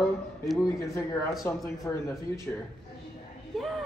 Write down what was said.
Maybe we can figure out something for in the future. Yeah.